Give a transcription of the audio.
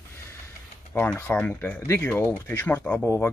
Բան խամուտը։ Դիք ժողովուրդ, հեչ մարդ ապահովա։